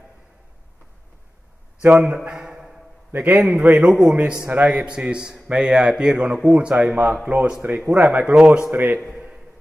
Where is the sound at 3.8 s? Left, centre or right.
Centre.